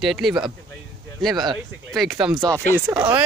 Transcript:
Did leave it a big thumbs up. He's.